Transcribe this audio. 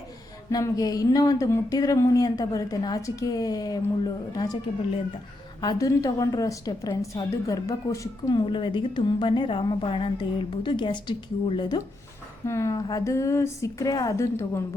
ನಮಗೆ ಇನ್ನೂ ಒಂದು ಮುಟ್ಟಿದ್ರೆ ಮುನಿ ಅಂತ ಬರುತ್ತೆ, ನಾಚಿಕೆ ಮುಳ್ಳು, ನಾಚಿಕೆ ಬಳ್ಳಿ ಅಂತ. ಅದನ್ನು ತೊಗೊಂಡ್ರು ಅಷ್ಟೇ ಫ್ರೆಂಡ್ಸ್, ಅದು ಗರ್ಭಕೋಶಕ್ಕೂ ಮೂಲವ್ಯಾಧಿಗೆ ತುಂಬಾ ರಾಮಬಾಣ ಅಂತ ಹೇಳ್ಬೋದು. ಗ್ಯಾಸ್ಟ್ರಿಕ್ಕಿಗೂ ಒಳ್ಳೆಯದು. ಅದು ಸಿಕ್ಕರೆ ಅದನ್ನು ತೊಗೊಂಡ್ಬಿಡಿ.